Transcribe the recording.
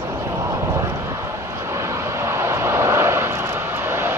(no speech)